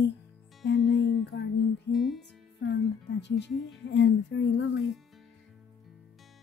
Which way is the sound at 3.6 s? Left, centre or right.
Left.